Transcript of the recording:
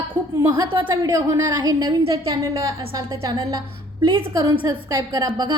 खूप महत्त्वाचा व्हिडिओ होणार आहे. नवीन जर चॅनल असाल तर चॅनलला प्लीज करून सबस्क्राईब करा. बघा.